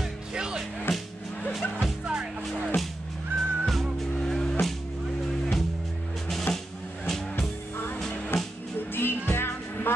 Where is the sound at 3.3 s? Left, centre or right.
Centre.